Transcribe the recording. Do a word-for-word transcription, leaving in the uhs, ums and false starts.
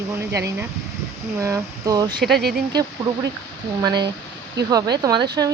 জীবনে জানি না। তো সেটা যেদিনকে পুরোপুরি মানে কী হবে তোমাদের সঙ্গে।